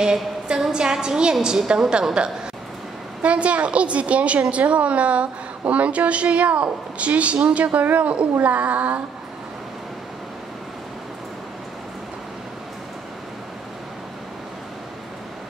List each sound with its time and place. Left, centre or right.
0.0 s a sound: centre
0.7 s a woman's voice: centre
3.2 s a woman's voice: right